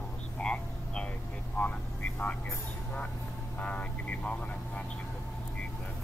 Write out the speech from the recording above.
Response. I did honestly not get to that. Give me a moment. I can actually look to see exactly.